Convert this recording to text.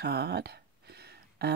Card.